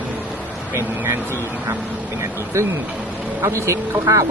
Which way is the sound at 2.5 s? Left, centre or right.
Right.